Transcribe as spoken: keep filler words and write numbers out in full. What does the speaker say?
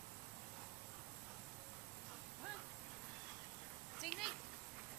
Come on. Zing, zing.